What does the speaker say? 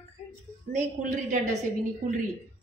नहीं, कुलरी डंडा से भी नहीं, कुलरी।